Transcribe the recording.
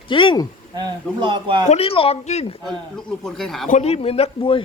จริง เออผมรอกว่า คนนี้หล่อจริง ลุงพลเคยถาม คนนี้เหมือนนักมวย